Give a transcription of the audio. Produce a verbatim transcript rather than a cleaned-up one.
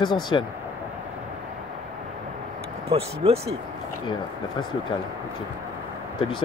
Très ancienne. Possible aussi. Et euh, la presse locale, ok. T'as lu ça?